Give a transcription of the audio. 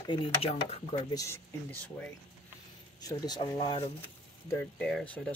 any junk garbage in this way. So there's a lot of dirt there, so